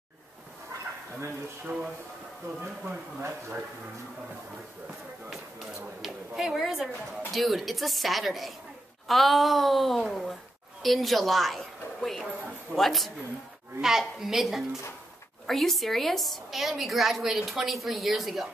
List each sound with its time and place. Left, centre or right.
2.6 s speech: right
6.0 s a woman's voice: centre